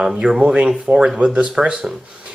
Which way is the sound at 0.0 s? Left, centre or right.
Centre.